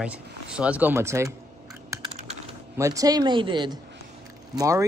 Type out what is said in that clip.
Right, so let's go, Matei. Matei made it. Mario.